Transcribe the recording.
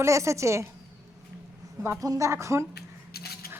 চলে এসেছে বাপনদা এখন।